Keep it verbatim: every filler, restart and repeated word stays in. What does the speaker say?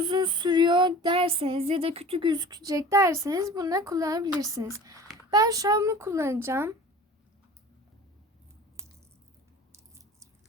Uzun sürüyor derseniz ya da kötü gözükecek derseniz bunları kullanabilirsiniz. Ben şu an bunu kullanacağım.